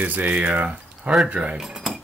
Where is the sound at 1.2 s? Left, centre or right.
Right.